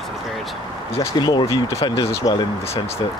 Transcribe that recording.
For the period. He's asking more of you defenders as well, in the sense that